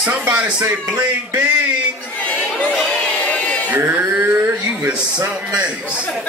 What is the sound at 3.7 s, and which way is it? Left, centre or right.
Music, right.